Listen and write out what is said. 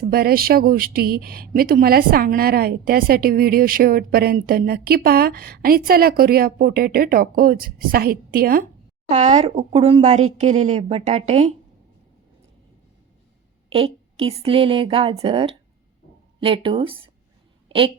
बऱ्याचशा गोष्टी मी तुम्हाला सांगणार आहे, त्यासाठी व्हिडिओ शेवटपर्यंत नक्की पहा आणि चला करूया पोटॅटो टॅकोज. साहित्य: 4 उकडून बारीक केलेले बटाटे, एक किसलेले गाजर, लेटूस, एक.